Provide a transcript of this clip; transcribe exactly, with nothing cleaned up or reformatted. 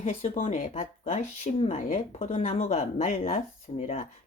헤스본의 밭과 십마의 포도나무가 말랐음이라.